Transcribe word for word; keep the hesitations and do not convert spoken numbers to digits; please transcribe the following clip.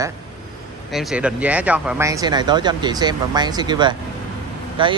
Em sẽ định giá cho và mang xe này tới cho anh chị xem và mang xe kia về. Cái.